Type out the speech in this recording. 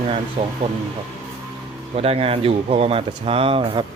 งานสองคนครับ ก็ได้งานอยู่เพราะว่ามาแต่เช้านะครับ